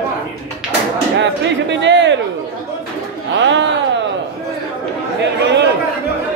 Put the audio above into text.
Capricha, Mineiro! Ah! Mineiro ganhou!